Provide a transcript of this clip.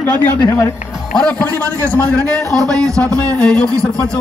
गादी आते हैं हमारे और पगड़ी बांध के सम्मान करेंगे। और भाई साथ में योगी सरपंच।